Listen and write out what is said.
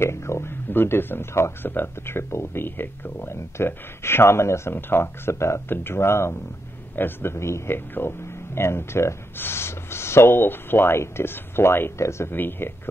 Vehicle. Buddhism talks about the triple vehicle, and shamanism talks about the drum as the vehicle, and soul flight is flight as a vehicle.